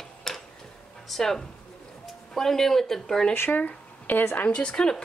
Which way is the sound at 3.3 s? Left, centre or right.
Left.